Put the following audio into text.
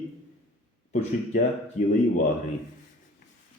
Почуття тіла Євагрій.